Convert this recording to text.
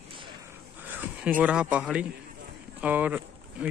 गोरहा पहाड़ी और।